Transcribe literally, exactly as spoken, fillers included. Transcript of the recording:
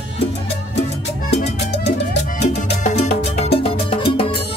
(no speech)